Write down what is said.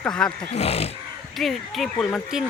একটা হাড় থাকে, ট্রিপল মানে তিন।